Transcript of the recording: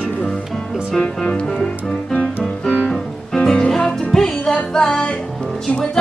Is here now. Did you have to be that fine that you were?